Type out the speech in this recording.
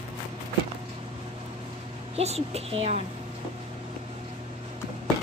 Yes, you can.